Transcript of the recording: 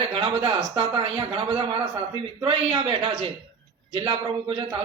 ઘણા બધા હસતા હતા. અહીંયા ઘણા બધા મારા સાથી મિત્રો અહીંયા બેઠા છે, જિલ્લા પ્રમુખો છે.